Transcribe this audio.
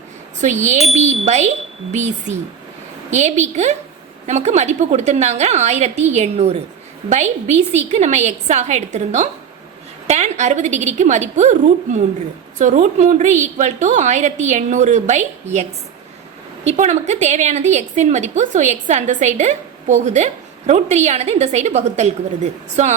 So AB by BC. ஏபிக்கு நமக்கு மதிப்பு கொடுத்துருந்தாங்க 1800. பை பிசிக்கு நம்ம எக்ஸாக எடுத்திருந்தோம். டேன் 60 டிகிரிக்கு மதிப்பு root 3. So root 3 equal to 1800 by X. இப்போ நமக்கு தேவையானது எக்ஸின் மதிப்பு. ஸோ எக்ஸ் அந்த சைடு போகுது, ரூட் 3 ஆனது இந்த சைடு வகுத்தலுக்கு வருது. ஸோ